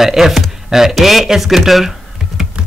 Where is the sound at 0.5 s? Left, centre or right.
Centre.